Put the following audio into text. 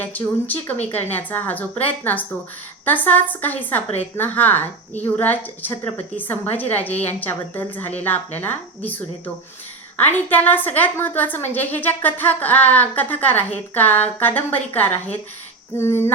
त्याची उंची कमी करण्याचा हा जो प्रयत्न असतो, तसाच काहीसा प्रयत्न हा युवराज छत्रपती संभाजीराजे यांच्याबद्दल झालेला आपल्याला दिसून येतो. आणि त्याला सगळ्यात महत्त्वाचं म्हणजे हे ज्या कथाकार आहेत, कादंबरीकार आहेत.